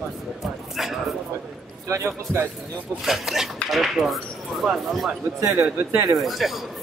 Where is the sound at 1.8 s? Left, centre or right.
Right.